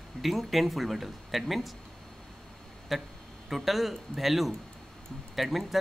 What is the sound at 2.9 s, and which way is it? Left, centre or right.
Speech, centre.